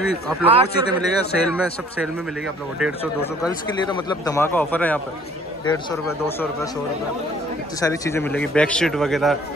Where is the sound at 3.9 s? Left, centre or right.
Centre.